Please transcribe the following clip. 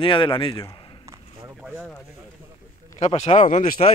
Del Anillo. ¿Qué ha pasado? ¿Dónde estáis?